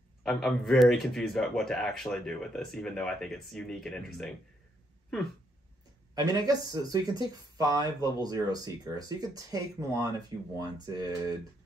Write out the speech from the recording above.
I'm very confused about what to actually do with this, even though I think it's unique and interesting. I mean, I guess, so you can take 5 level 0 Seeker. So you could take Milan if you wanted.